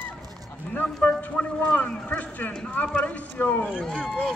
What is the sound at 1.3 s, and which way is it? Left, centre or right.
Speech, centre.